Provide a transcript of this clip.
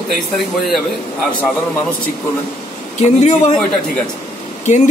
23 তারিখ বোঝা যাবে, আর সাধারণ মানুষ ঠিক করবেন। কেন্দ্রীয় এটা ঠিক আছে। কেন্দ্রীয়।